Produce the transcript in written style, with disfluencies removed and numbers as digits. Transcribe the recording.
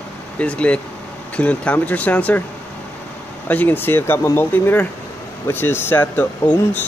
Basically a coolant temperature sensor. As you can see, I've got my multimeter, which is set to ohms.